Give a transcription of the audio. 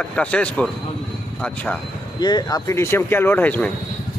कशेषपुर। अच्छा, ये आपकी DCM क्या लोड है इसमें?